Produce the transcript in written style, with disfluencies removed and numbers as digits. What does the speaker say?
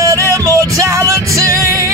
Immortality.